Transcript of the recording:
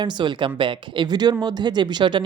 Friends, welcome back. এই ভিডিওর মধ্যে যে বিষয়টা